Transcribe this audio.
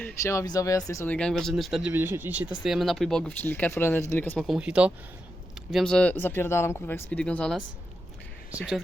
Siema widzowie, z tej strony Gang Warzywny 490 i dzisiaj testujemy napój bogów, czyli Carrefour Energy Drink o smaku mojito. Wiem, że zapierdalam kurwa jak Speedy Gonzales. Szybciutko.